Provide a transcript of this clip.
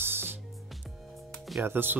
Yeah, this